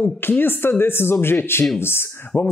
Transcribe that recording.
Conquista desses objetivos. Vamos